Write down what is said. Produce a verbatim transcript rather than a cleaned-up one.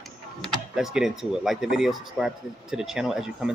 Let's get into it. Like the video, subscribe to the, to the channel as you come in.